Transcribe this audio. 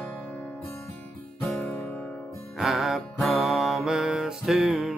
I promise to